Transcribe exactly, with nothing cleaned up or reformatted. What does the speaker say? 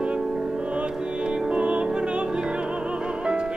Шептать и поправлять.